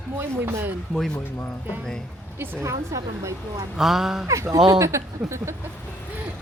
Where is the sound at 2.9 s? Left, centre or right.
Right.